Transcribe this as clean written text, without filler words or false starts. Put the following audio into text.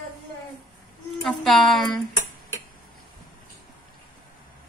Αυτά.